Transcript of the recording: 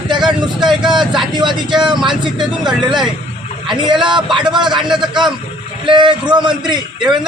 हत्याकांड नुसतं एका जातीवादीच्या मानसिकतेतून घडलेलं आहे आणि याला पाठबळ काढण्याचं काम आपले गृहमंत्री देवेंद्र.